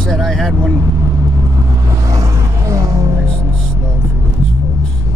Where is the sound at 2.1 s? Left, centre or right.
Right.